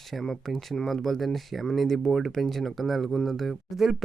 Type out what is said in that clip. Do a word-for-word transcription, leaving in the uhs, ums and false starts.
ക്ഷേമ പെൻഷനും അതുപോലെ തന്നെ ക്ഷേമനിധി ബോർഡ് പെൻഷനൊക്കെ നൽകുന്നത്. ഇതിൽ.